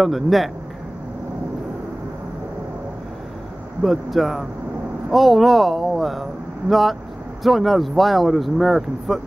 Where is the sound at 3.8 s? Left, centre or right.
Centre.